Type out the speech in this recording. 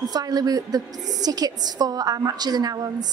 And finally, the tickets for our matches are now on